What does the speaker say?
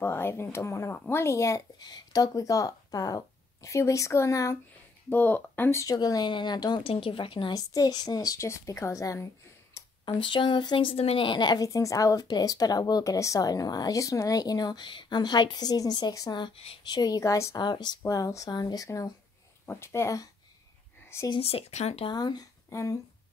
But I haven't done one about Molly yet. Dog we got about a few weeks ago now. But I'm struggling and I don't think you've recognised this, and it's just because I'm struggling with things at the minute and everything's out of place, but I will get it sorted in a while. I just want to let you know I'm hyped for season 6 and I'm sure you guys are as well. So I'm just going to watch a bit of season 6 countdown.